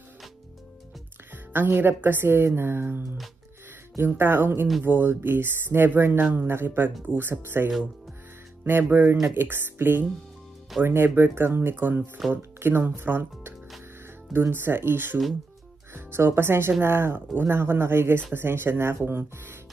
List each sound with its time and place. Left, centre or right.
1.3 s speech: right
4.0 s speech: right
8.8 s speech: right